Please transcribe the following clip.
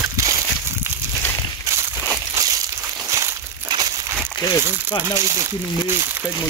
É, vem carnaúba aqui no meio, pé de